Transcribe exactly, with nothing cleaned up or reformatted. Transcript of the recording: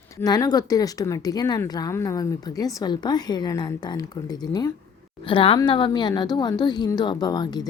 ನನಗೆ ಗೊತ್ತಿರೋಷ್ಟು ಮಟ್ಟಿಗೆ ನಾನು ರಾಮನವಮಿ ಬಗ್ಗೆ ಸ್ವಲ್ಪ ಹೇಳೋಣ ಅಂತ ಅಂದ್ಕೊಂಡಿದ್ದೀನಿ. ರಾಮನವಮಿ ಅನ್ನೋದು ಒಂದು ಹಿಂದೂ ಹಬ್ಬವಾಗಿದೆ.